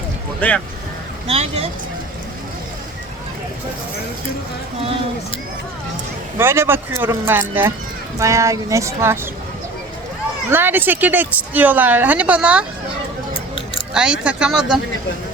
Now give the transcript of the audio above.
Burada ya. Nerede? Ha. Böyle bakıyorum ben de. Bayağı güneş var. Bunlar da çekirdek çitliyorlar. Hani bana? Ay takamadım.